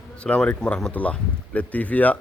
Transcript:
അസ്സലാമു അലൈക്കും വറഹ്മത്തുള്ളാഹി. ലത്തീഫിയ